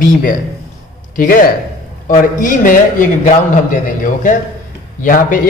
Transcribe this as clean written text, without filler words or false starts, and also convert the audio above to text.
B में, ठीक है, और ई में एक ग्राउंड हम दे देंगे। ओके, यहाँ पे।